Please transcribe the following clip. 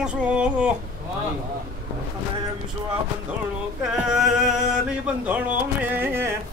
છું અને વિશ્વા બંધણો કે નહીં બંધણો મેં.